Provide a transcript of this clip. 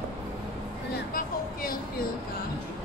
Wala. Pa-coke ka.